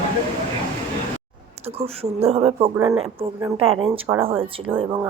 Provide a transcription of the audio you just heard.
তো খুব সুন্দরভাবে প্রোগ্রামটা অ্যারেঞ্জ করা হয়েছিল এবং।